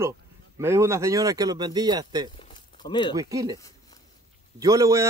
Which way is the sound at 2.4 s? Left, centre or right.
Centre.